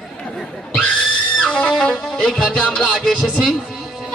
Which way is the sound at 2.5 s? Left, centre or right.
Centre.